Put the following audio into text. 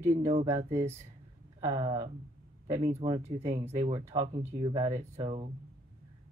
Didn't know about this, that means one of two things. They weren't talking to you about it, so